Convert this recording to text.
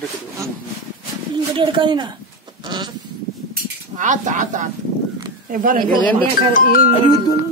ಹಿಂಗಡೆ ಹಿಡ್ಕ ನೀನ. ಆತ ಆತ ಆತ.